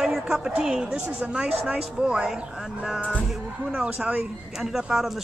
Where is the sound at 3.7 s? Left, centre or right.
Centre.